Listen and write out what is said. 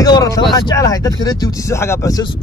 Iga waranta, waxaan jeclahay dadka reer Jabuuti soo xagaa.